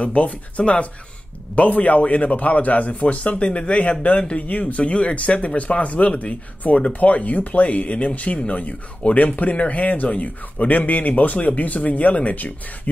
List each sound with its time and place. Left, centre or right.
0.0 s speech: left